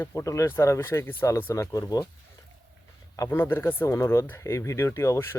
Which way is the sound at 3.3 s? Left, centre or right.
Left.